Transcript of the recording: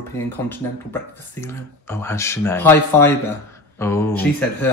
European continental breakfast cereal. Oh, has she now? High fibre. Oh. She said her